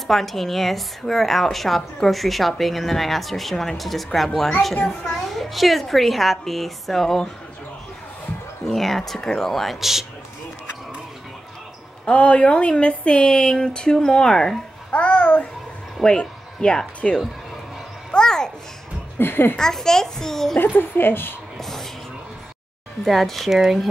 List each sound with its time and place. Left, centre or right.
0.0 s a woman's voice: centre
8.6 s a woman's voice: centre
12.1 s speech: left
15.0 s babbling: left
16.0 s speech: centre
18.1 s a sound: centre
19.1 s a woman's voice: left
19.5 s speech: centre
20.5 s a woman's voice: left
21.5 s music: centre
23.0 s a woman's voice: centre